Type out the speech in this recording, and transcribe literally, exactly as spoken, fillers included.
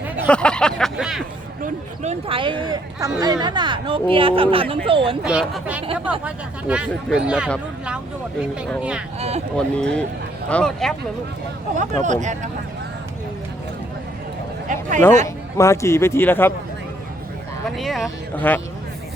รุ่นรุ่นใช้ทำไอ้นั่นน่ะโนเกียสามสามหนึ่งศูนย์ นะ แฟนเขาบอกว่าจะชนะ โหวตไม่เป็นนะครับ รุ่นเราโดดไม่เป็นเนี่ย วันนี้เอ้า โหลดแอปเหรอลูก ผมว่าไปโหลดแอปนะคะแอปแล้ว ไทยรัฐ มากี่เวทีแล้วครับ วันนี้เหรอ ฮะ